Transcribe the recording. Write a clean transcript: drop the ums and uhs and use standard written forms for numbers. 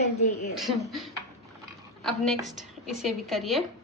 अब नेक्स्ट इसे भी करिए।